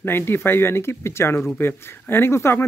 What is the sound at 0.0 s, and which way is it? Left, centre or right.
Speech, left.